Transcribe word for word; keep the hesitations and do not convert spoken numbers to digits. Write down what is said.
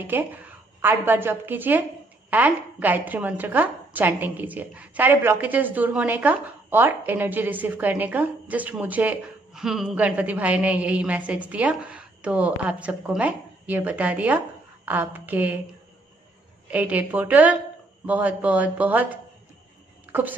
के आठ बार जप कीजिए एंड गायत्री मंत्र का चैंटिंग कीजिए। सारे ब्लॉकेजेस दूर होने का और एनर्जी रिसीव करने का। जस्ट मुझे गणपति भाई ने यही मैसेज दिया, तो आप सबको मैं ये बता दिया। आपके eight eight portal बहुत बहुत बहुत खूबसूरत।